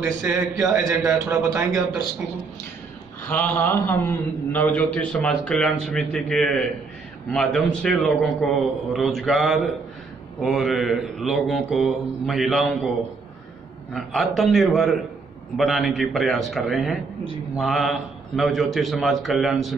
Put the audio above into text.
उद्देश्य है, क्या एजेंडा है, थोड़ा बताएंगे आप दर्शकों को? हाँ, हम नवज्योति समाज कल्याण समिति के माध्यम से लोगों को रोजगार और लोगों को, महिलाओं को आत्मनिर्भर बनाने की प्रयास कर रहे हैं। वहाँ नवज्योति समाज कल्याण।